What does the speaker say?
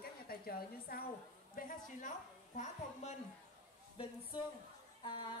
Các nhà tài trợ như sau: BHG Lock, Khóa Thông Minh, Vịnh Xuân.